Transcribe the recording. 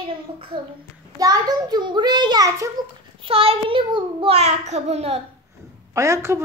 Bakalım. Yardımcım buraya gel çabuk, sahibini bul bu ayakkabının. Ayakkabı.